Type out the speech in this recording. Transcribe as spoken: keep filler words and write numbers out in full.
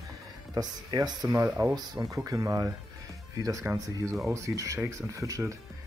Das erste Mal aus und gucken mal, wie das Ganze hier so aussieht. Shakes and Fidget.